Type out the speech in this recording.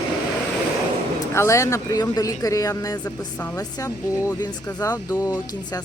Але на прийом до лікаря я не записалася, бо він сказав, до кінця.